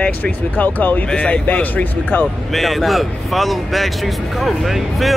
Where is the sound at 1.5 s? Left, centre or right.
Left.